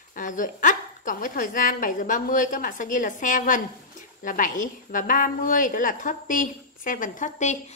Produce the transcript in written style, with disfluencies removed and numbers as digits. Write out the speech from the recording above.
Rồi at cộng với thời gian 7 giờ 30 các bạn sẽ ghi là 7 là 7 và 30 đó là 30, 7:30.